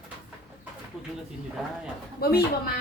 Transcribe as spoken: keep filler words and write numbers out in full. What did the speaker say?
พูดถึงกระถินอยู่ได้อะ บ่มีบ่มา